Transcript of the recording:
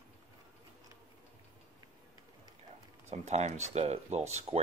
Sometimes the little square.